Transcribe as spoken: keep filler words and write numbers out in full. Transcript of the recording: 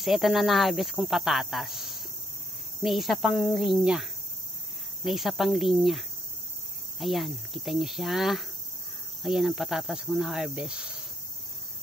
Ito na na-harvest kong patatas. May isa pang linya. May isa pang linya. Ayan, kita nyo siya. Ayan ang patatas ko na harvest.